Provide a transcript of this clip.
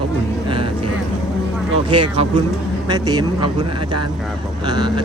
อบอุ่นโอเค โอเค ขอบคุณแม่ติ๋มขอบคุณอาจารย์ ครับขอบคุณ